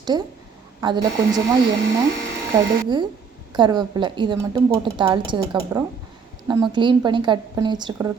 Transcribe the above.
அதில் கொஞ்சமாக எண்ணெய், கடுகு, கருவேப்பிலை இதை மட்டும் போட்டு தாளித்ததுக்கப்புறம் நம்ம க்ளீன் பண்ணி கட் பண்ணி வச்சுருக்கிற.